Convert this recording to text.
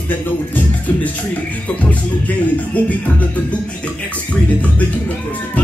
That know to mistreat it for personal gain will be out of the loop and excreted. The universe.